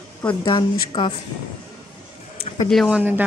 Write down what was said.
Под данный шкаф. Под Леоны, да.